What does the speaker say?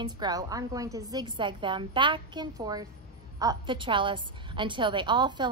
Grow, I'm going to zigzag them back and forth up the trellis until they all fill